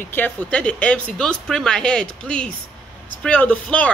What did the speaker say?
Be careful. Tell the MC, don't spray my head, please. Spray on the floor.